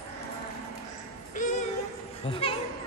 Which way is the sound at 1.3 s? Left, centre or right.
Left.